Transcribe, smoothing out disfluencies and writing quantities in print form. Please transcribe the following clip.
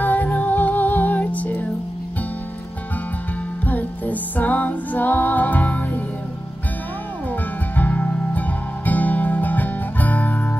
Or two, but this song's all you. Oh.